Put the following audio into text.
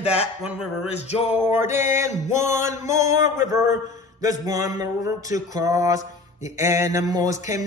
That one river is Jordan. One more river. There's one more river to cross. The animals came.